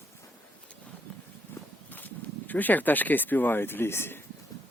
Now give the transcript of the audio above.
Чуєш, як пташки співають в лісі?